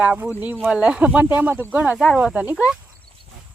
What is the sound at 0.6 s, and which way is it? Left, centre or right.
Speech, centre.